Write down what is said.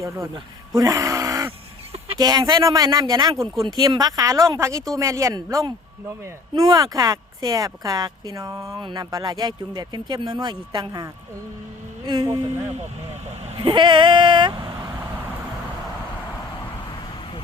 เดี๋ยวโลดพุนา แกงใส่หน่อไม้น้ำยานางขุนๆ ทิมผักขาลง ผักอีตูแม่เลี้ยนลง เนาะแม่ นัวคัก แซ่บคักพี่น้อง น้ำปลาร้ายายจุ๋มแบบเข้มๆ นัวๆ อีกต่างหาก เออ โฆษณาพ่อแม่พ่อ